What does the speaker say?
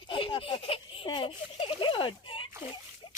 হ্যাঁ, গুড।